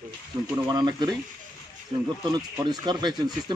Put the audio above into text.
Chwng kuno wanana kwrwi, chwng jotono poriskar khlai chwng system.